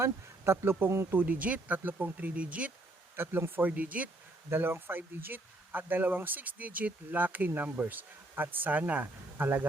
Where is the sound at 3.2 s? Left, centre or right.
Right.